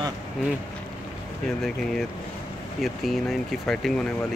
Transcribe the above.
ये देखें, ये तीन है, इनकी फाइटिंग होने वाली।